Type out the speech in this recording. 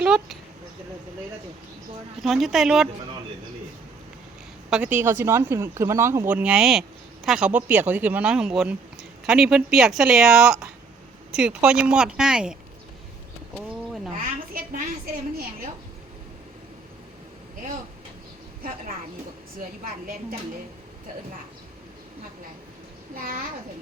รถ ไปนอนอยู่ใต้รถ จะมานอนเล่นนั่นนี่ ปกติเขาสินอนขึ้นมานอนข้างบนไง ถ้าเขาบ่เปียกเขาสิขึ้นมานอนข้างบน คราวนี้เพิ่นเปียกซะแล้วถือพ่อยังมอดให้ โอ้ยเนาะ มาเช็ดมาเช็ดให้มันแห้งเร็ว เร็ว ถ้าหลานนี่บอกเสืออยู่บ้านแล่นจังเลยถ้าเอิ้นหลา มักหลายหลาว่าซั่น